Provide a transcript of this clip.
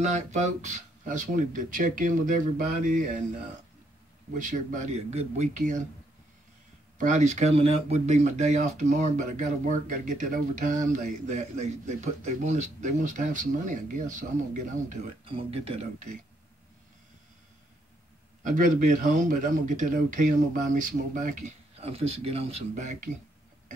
Night, folks. I just wanted to check in with everybody and wish everybody a good weekend. Friday's coming up. Would be my day off tomorrow, but I got to work. Got to get that overtime. They want us to have some money, I guess. So I'm gonna get on to it. I'm gonna get that OT. I'd rather be at home, but I'm gonna get that OT. I'm gonna buy me some more backy. I'm fixing to get on some backy.